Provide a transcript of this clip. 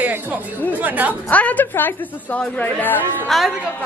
Yeah, come on. Come on now. I have to practice the song right now. I have to go.